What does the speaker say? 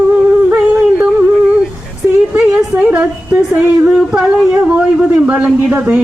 வேண்டும். சிபிஎஸ்ஐ ரத்து செய்து பழைய ஓய்வூதியம் வழங்கிட.